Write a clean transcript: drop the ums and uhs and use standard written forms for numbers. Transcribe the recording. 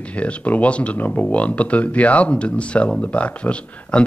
Hit, but it wasn't a number one. But the album didn't sell on the back of it. And